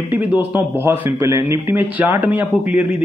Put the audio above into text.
Nifty भी दोस्तों बहुत सिंपल है। निफ्टी में चार्ट में आपको क्लियरली।